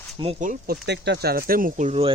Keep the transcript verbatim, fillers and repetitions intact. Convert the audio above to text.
মুকুল, প্রত্যেকটা চারাতে মুকুল রয়েছে।